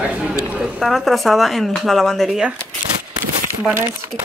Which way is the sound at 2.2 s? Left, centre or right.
Centre.